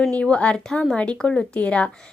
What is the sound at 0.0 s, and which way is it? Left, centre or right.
Speech, left.